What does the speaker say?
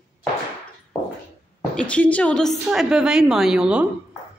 İkinci odası ebeveyn banyolu.